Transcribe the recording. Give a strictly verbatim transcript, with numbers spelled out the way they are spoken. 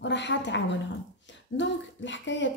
وراح تعاونهم. Donc الحكاية.